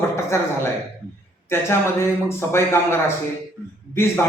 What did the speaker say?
भ्रष्टाचार झालाय त्याच्यामध्ये मग सफाई कामगार असेल, 20.